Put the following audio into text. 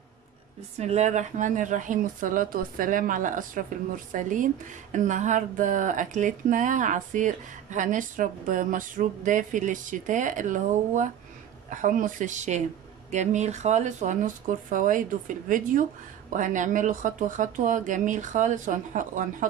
بسم الله الرحمن الرحيم، والصلاة والسلام على أشرف المرسلين. النهاردة أكلتنا عصير، هنشرب مشروب دافي للشتاء اللي هو حمص الشام، جميل خالص، وهنذكر فوائده في الفيديو وهنعمله خطوة خطوة، جميل خالص. وهنحط.